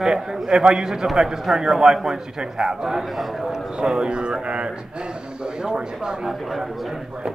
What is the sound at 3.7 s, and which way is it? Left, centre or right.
A man's voice, centre.